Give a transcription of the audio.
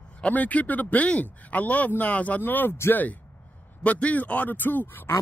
I mean, keep it a bean. I love Nas. I love Jay. But these are the two.